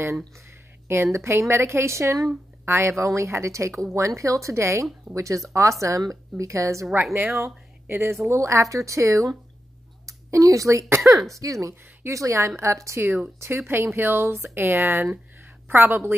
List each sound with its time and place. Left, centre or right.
0.8 s a woman's voice: right
7.9 s a woman's voice: right
8.3 s a woman's voice: right
11.0 s speech: centre
11.3 s speech: right